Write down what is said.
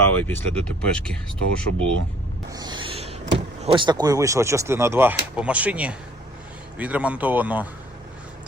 Після ДТПшки з того, що було. Ось такою вийшла частина 2 по машині. Відремонтовано.